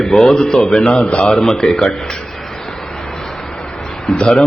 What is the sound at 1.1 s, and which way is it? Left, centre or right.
Speech, left.